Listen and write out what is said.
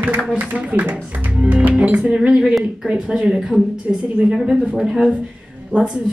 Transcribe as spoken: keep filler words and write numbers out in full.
Play one more song for you guys. And it's been a really, really great pleasure to come to a city we've never been before and have lots of